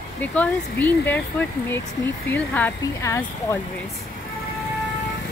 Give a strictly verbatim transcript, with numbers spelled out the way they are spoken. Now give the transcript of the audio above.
Because being barefoot makes me feel happy as always.